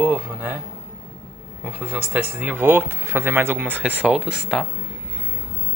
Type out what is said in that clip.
Né? Vamos fazer uns testezinhos. Vou fazer mais algumas ressoldas, tá?